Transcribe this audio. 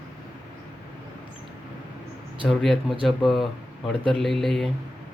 જરૂરિયાત મુજબ હળદર લઈ લઈએ.